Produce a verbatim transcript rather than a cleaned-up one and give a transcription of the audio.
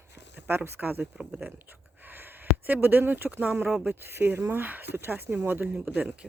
Тепер розказую про будиночок. Цей будиночок нам робить фірма "Сучасні модульні будинки".